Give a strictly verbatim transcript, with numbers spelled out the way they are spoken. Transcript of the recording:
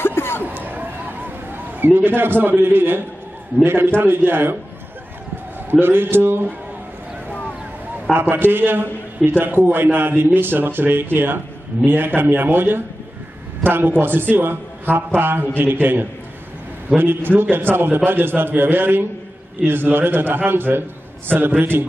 Ningetaka kusema vile vile miaka mitano ijayo Loreto hapa Kenya itakuwa inaadhimisha na kusherehekea miaka mia moja tangu kuasisiwa hapa nchini Kenya. When you look at some of the badges that we are wearing, is Loreto at a hundred celebrating.